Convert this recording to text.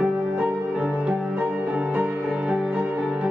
(no speech)